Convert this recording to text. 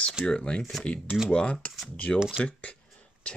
Spirit Link, a Dewott, Joltik,